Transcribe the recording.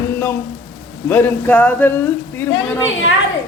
இன்னும் வரும் காதல் திருமணம். யாரு?